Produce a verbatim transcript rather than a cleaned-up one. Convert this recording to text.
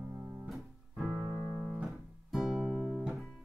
(no speech)